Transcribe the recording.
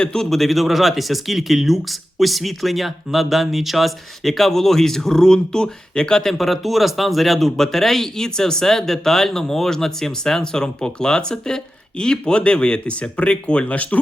Тут буде відображатися, скільки люкс освітлення на даний час, яка вологість ґрунту, яка температура, стан заряду батареї, і це все детально можна цим сенсором поклацати і подивитися. Прикольна штука.